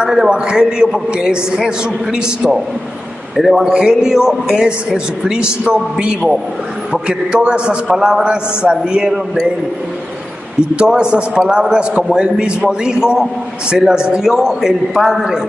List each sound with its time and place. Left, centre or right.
0.0 s a man's voice: centre
3.3 s a man's voice: centre
3.6 s a man's voice: centre
10.9 s a man's voice: centre